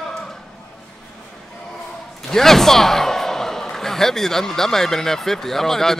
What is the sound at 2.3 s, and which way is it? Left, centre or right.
Speech, centre.